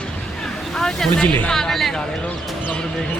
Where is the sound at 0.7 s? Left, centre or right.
Centre.